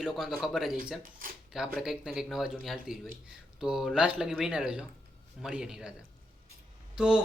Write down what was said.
લોકોને તો ખબર જ હશે કે આપણે કંઈક ને કંઈક નવા જૂની હાલતી જ હોય. તો લાસ્ટ લગી બન્યા રહેજો, મળીએ નિરાતે. તો.